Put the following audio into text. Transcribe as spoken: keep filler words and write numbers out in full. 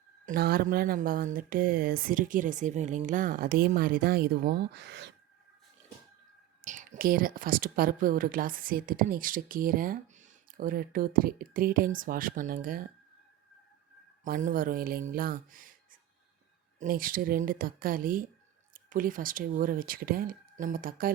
நார்மலாக நம்ம வந்துட்டு சிறுகீரை செய்வோம் இல்லைங்களா, அதே மாதிரி தான் இதுவும். கீரை ஃபஸ்ட்டு பருப்பு ஒரு கிளாஸ் சேர்த்துட்டு நெக்ஸ்ட்டு கீரை ஒரு two three three times wash பண்ணுங்க, மண் வரும் இல்லைங்களா. நெக்ஸ்ட்டு ரெண்டு தக்காளி, புளி ஃபஸ்ட்டு ஊற வச்சுக்கிட்டேன். நம்ம தக்காளி.